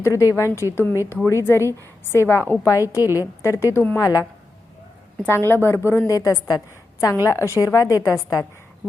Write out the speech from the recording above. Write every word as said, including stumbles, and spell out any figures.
पितृदेवांची तुम्ही थोडी जरी सेवा उपाय केले तर ते तुम्हाला चांगलं भरभरून देत असतात, चांगला आशीर्वाद देत असतात.